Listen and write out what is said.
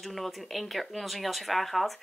Doen omdat hij in één keer onder zijn jas heeft aangehad.